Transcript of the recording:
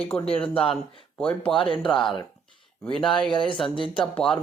கொண்டிருந்தான், போய்ப்பார் என்றார். விநாயகரை சந்தித்த.